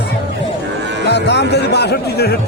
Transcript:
না, দাম যদি 62 63।